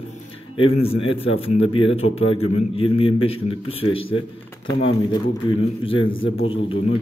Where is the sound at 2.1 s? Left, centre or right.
Left.